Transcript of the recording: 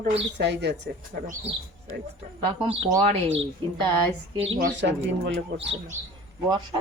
মোটামুটি সাইজ আছে, খারাপ না সাইজটা। রকম পড়ে, কিন্তু আজকেরই বর্ষার দিন বলে পড়ছে না। বর্ষা।